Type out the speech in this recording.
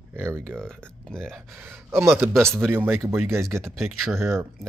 There we go. Yeah. I'm not the best video maker, but you guys get the picture here.